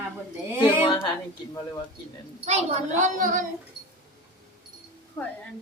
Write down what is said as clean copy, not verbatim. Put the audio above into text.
เบิดแล้ว ซื้อหัวอาหารให้กินบ่หรือว่ากินอัน ไม่หมอนนอนนอน ข่อยอัน